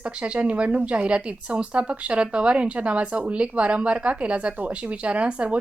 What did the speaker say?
पक्षाच्या निवडणूक जाहिरातीत संस्थापक शरद पवार यांच्या नावाचा उल्लेख वारंवार का केला जातो, अशी विचारणा सर्वोच्च.